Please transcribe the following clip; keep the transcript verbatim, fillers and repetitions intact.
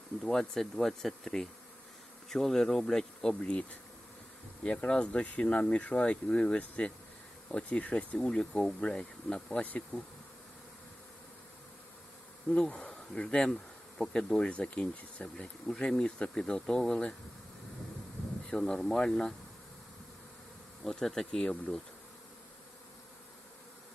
двадцять двадцять три. Пчоли роблять обліт. Якраз дощі нам мішають вивезти оці шість уліків, блядь, на пасіку. Ну, ждем, поки дощ закінчиться, блядь. Уже місто підготовили. Все нормально. Оце такий обльот.